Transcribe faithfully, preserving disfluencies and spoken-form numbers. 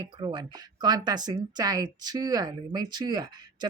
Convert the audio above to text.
ครวญก่อนตัดสินใจเชื่อหรือไม่เชื่อจะ